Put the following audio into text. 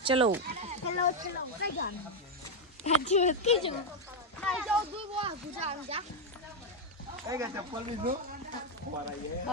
ચલો. હેલો, ચલો, કઈ જવાનું? સાચી વાત, કઈ જવાનું? કઈ ગયા ચપ્પલ બીજું?